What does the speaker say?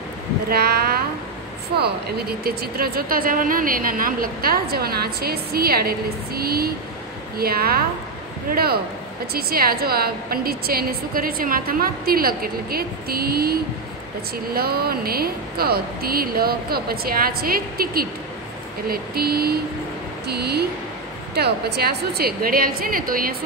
રા, ફ. એવી રીતે ચિત્ર જોતા જવાના ને એના નામ લખતા જવાના. આ છે શિયાળ, એટલે સી યા ળ. પછી છે આ જો આ પંડિત છે, એને શું કર્યું છે માથામાં? તિલક, એટલે કે તી પછી લ ને ક, તિ લ ક. પછી આ છે ટિકિટ, એટલે ટી કી ટ. પછી આ શું છે? ઘડિયાળ છે ને, તો અહીંયા શું?